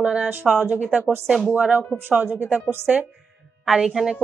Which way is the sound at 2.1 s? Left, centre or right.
Right.